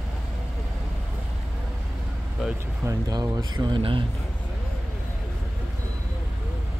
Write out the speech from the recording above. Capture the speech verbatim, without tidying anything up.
Try to find out what's going on.